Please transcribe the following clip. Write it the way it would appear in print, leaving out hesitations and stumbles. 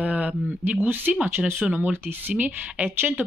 Di gusti, ma ce ne sono moltissimi, è 100.